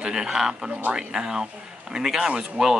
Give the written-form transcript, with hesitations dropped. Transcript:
Did it happen right now? I mean, the guy was well